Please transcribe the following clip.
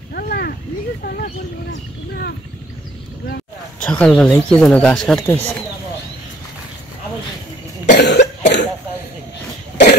সকালবেলায় কি যেন গাছ কাটতে হয়েছে।